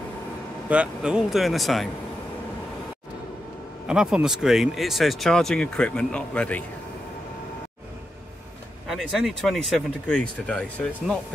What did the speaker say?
But they're all doing the same. And up on the screen it says charging equipment not ready. And it's only 27 degrees today, so it's not